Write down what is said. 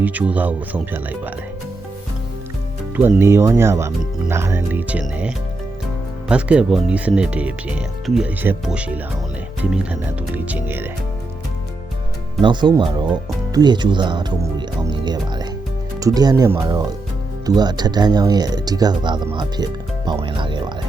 ပြီးကြိုးစားဖို့ဆုံးဖြတ်လိုက်ပါတယ်။သူကနေ့ရောညပါမနားတမ်းလေ့ကျင့်တယ်။ဘတ်စကတ်ဘောနည်းစနစ်တွေအပြင်သူ့ရဲ့အရပ်ပိုရှည်လာအောင်လည်းပြင်းပြင်းထန်ထန်သူလေ့ကျင့်ခဲ့တယ်။နောက်ဆုံးမှာတော့သူ့ရဲ့ကြိုးစားအားထုတ်မှုတွေအောင်မြင်ခဲ့ပါတယ်။ဒုတိယနှစ်မှာတော့သူကအထက်တန်းကျောင်းရဲ့အဓိကကစားသမားအဖြစ်ပါဝင်လာခဲ့ပါတယ်။